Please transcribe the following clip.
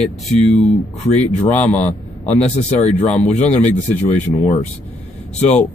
It to create drama, unnecessary drama, which is only going to make the situation worse. So